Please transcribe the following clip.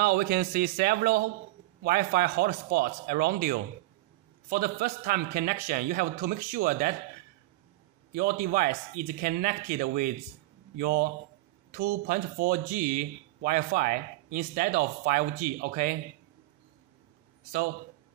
Now we can see several Wi-Fi hotspots around you. For the first time connection, you have to make sure that your device is connected with your 2.4G Wi-Fi instead of 5G, okay? So